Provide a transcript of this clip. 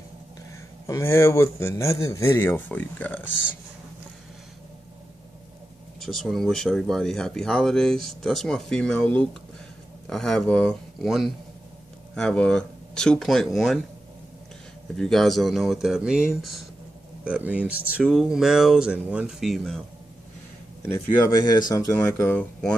I'm here with another video for you guys. Just want to wish everybody happy holidays. That's my female Luke. I have a 2.1. If you guys don't know what that means, that means two males and one female. And if you ever hear something like a 1.